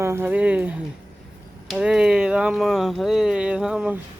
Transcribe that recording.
Hare Hare, Hare Rama Hare Rama.